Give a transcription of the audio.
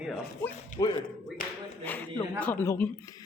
นี่เหรอ อุ้ย ล้มขอล้ม